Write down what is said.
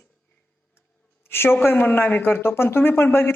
शौक आहे म्हणून आम्ही करतो, पण तुम्ही पण बघितलं.